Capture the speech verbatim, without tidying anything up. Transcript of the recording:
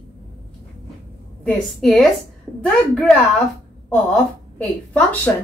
This is the graph of a function.